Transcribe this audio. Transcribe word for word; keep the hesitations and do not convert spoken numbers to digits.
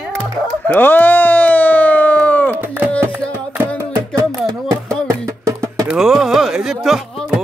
اوه يا شعبان وكمان وحوي. هو هو اجبته.